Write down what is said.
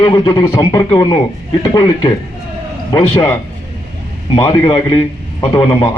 ಆಯೋಗದ ಜೊತೆಗೆ ಸಂಪರ್ಕವನ್ನು ಇಟ್ಟುಕೊಳ್ಳಿಕ್ಕೆ ಬಹುಶಃ ಮಾದಿಗರಾಗಲಿ ಅಥವಾ ನಮ್ಮ.